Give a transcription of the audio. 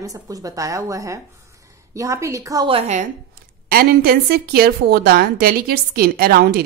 में सब कुछ बताया हुआ है। यहाँ पे लिखा हुआ है an intensive care for the delicate skin around.